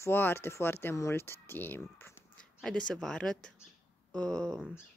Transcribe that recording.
Foarte, foarte mult timp. Haideți să vă arăt.